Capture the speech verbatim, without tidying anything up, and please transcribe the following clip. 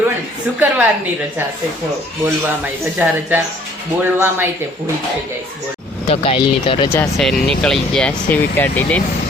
શુક્રવારની રજા છે. જો બોલવામાં રજા રજા બોલવામાં તે ભૂલ થઈ જાય છે. બોલ તો કાલની તો રજા છે, નીકળી ગયા છે ગાડી લઈને.